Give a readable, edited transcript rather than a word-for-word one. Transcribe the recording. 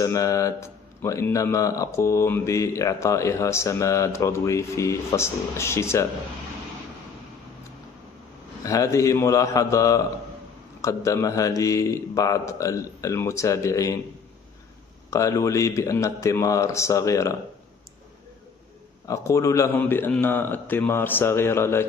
السماد، وإنما أقوم بإعطائها سماد عضوي في فصل الشتاء. هذه ملاحظة قدمها لي بعض المتابعين، قالوا لي بأن الثمار صغيرة. أقول لهم بأن الثمار صغيرة.